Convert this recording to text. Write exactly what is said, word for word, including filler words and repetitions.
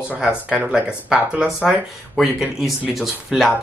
Also has kind of like a spatula side where you can easily just flat.